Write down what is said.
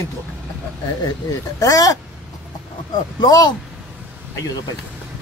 Eh? L'om. Aiuto, aspetta.